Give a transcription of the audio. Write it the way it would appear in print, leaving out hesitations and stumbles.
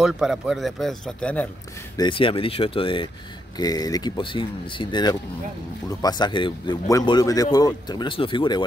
Para poder después sostenerlo. Le decía a Melillo esto de que el equipo sin tener unos pasajes de un buen volumen de juego terminó siendo figura igual.